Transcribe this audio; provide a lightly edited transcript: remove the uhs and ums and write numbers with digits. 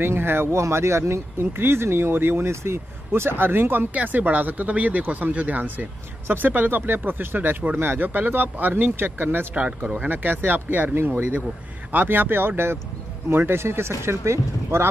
है वो हमारी अर्निंग इंक्रीज नहीं हो रही है, उस अर्निंग को हम कैसे बढ़ा सकते हैं। तो भैया देखो, समझो ध्यान से। सबसे पहले तो अपने प्रोफेशनल डैशबोर्ड में आ जाओ। पहले तो आप अर्निंग चेक करना स्टार्ट करो, है ना, कैसे आपकी अर्निंग हो रही है। देखो आप यहाँ पे आओ मोनेटाइजेशन के सेक्शन पे और आप।